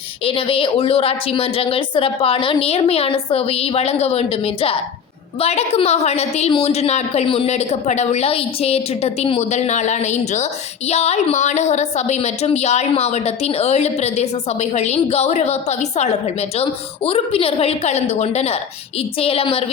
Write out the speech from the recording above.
எனவே உள்ளூராட்சி மன்றங்கள் சிறப்பான நேர்மையான சேவையை வழங்க வேண்டும் என்றார். வடக்கு மாகாணத்தில் 3 நாட்கள் முன்னெடுக்கப்படவுள்ள இச்செயற்றிட்டத்தின் முதல் நாளான இன்று யாழ் மாநகர சபை மற்றும் யாழ் மாவட்டத்தின் 7 பிரதேச சபைகளின் கௌரவ தவிசாளர்கள் மற்றும் உறுப்பினர்கள் கலந்து கொண்டனர். இச்செயலமர்வில்.